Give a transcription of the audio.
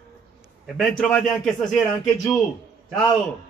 E ben trovati anche stasera, anche giù. Ciao!